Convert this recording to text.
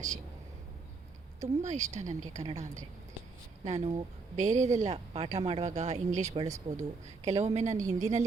ಭಾಷೆ ತುಂಬ ಇಷ್ಟ ನನಗೆ ಕನ್ನಡ ಅಂದರೆ. ನಾನು ಬೇರೆದೆಲ್ಲ ಪಾಠ ಮಾಡುವಾಗ ಇಂಗ್ಲೀಷ್ ಬಳಸ್ಬೋದು, ಕೆಲವೊಮ್ಮೆ ನಾನು ಹಿಂದಿನಲ್ಲಿ.